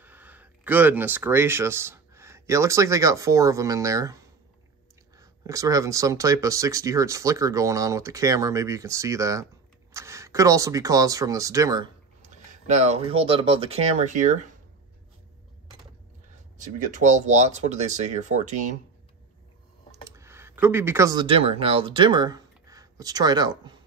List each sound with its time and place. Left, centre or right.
0.0 s speech: centre
5.2 s speech: centre
12.2 s speech: right
16.5 s speech: right
20.1 s speech: centre